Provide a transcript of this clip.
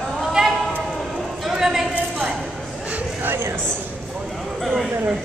Okay? So we're gonna make this one. Oh, yes. A little better.